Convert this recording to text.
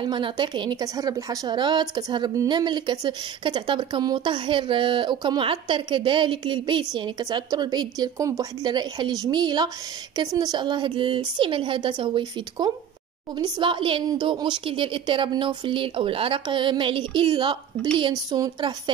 المناطق، يعني كتهرب الحشرات، كتهرب النمل، كتعتبر كمطهر وكمعطر كذلك للبيت، يعني كتعطروا البيت ديالكم بواحد الرائحة اللي جميلة. كنتمنى ان شاء الله هذا الاستعمال هذا هو يفيدكم. وبالنسبة اللي عنده مشكل ديال اضطراب النوم في الليل او العرق، ما عليه الا باليانسون راه.